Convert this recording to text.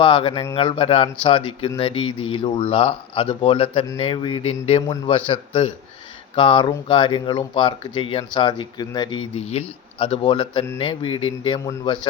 വാഹനങ്ങൾ വരാൻ സാധിക്കുന്ന രീതിയിലുള്ള, അതുപോലെ തന്നെ വീടിന്റെ മുൻവശത്ത് കാറും കാര്യങ്ങളും പാർക്ക് ചെയ്യാൻ സാധിക്കുന്ന രീതിയിൽ, അതുപോലെ തന്നെ വീടിന്റെ മുൻവശ.